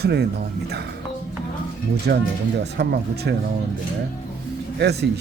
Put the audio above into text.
39,000원이 나옵니다. 무제한 요금제가 39,000원이 나오는데 S20.